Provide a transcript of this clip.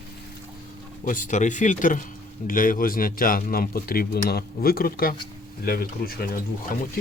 Ось старий фільтр. Для його зняття нам потрібна викрутка для відкручування двох хомутів.